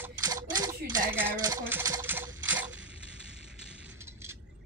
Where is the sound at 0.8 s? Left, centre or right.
Right.